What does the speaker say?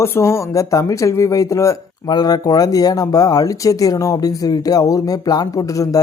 ரோஸும் அங்கே தமிழ் செல்வி வயிற்றுல வளர்ற குழந்தைய நம்ம அழிச்சே தீரணும் அப்படின்னு சொல்லிட்டு அவருமே பிளான் போட்டுட்டு இருந்தார்.